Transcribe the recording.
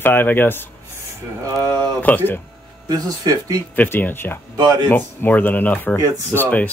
I guess. Close to. This is 50. 50 inch, yeah. But it's more than enough for the space.